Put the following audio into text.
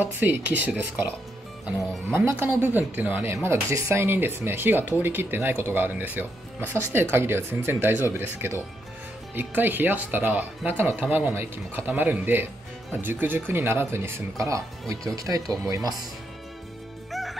熱いキッシュですから、真ん中の部分っていうのはね、まだ実際にですね、火が通りきってないことがあるんですよ。刺してる限りは全然大丈夫ですけど、一回冷やしたら中の卵の液も固まるんで、ジュクジュクにならずに済むから置いておきたいと思います。